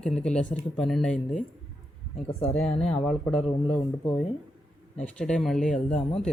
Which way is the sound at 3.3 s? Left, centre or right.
Left.